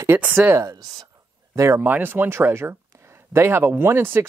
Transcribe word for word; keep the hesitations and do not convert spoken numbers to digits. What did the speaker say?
It says they are minus one treasure. They have a one in six.